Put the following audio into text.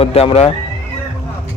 মধ্যে আমরা।